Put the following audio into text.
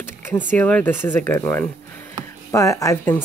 Concealer. This is a good one. But I've been